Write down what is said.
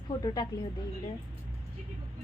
Photo टाकले होते इकडं.